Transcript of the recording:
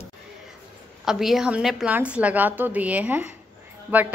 अब ये हमने प्लांट्स लगा तो दिए हैं, बट।